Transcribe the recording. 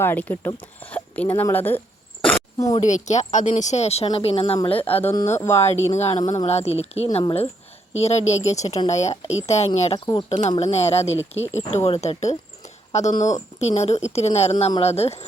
വാടി കിട്ടും. പിന്നെ നമ്മളത് മൂടി വയ്ക്കുക. അതിന് ശേഷമാണ് പിന്നെ നമ്മൾ അതൊന്ന് വാടിയെന്ന് കാണുമ്പോൾ നമ്മൾ അതിലേക്ക് നമ്മൾ ഈ റെഡിയാക്കി വെച്ചിട്ടുണ്ടായ ഈ തേങ്ങയുടെ കൂട്ട് നമ്മൾ നേരെ അതിലേക്ക് ഇട്ട് കൊടുത്തിട്ട് അതൊന്ന് പിന്നെ ഒരു ഇത്തിരി നേരം നമ്മളത്.